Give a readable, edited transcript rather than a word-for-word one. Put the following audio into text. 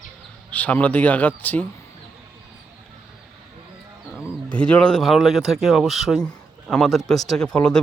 সামনের দিকে আগাচ্ছি। ভিডিওটা যদি ভালো লেগে থাকে অবশ্যই আমাদের পেজটাকে ফলো দেবেন।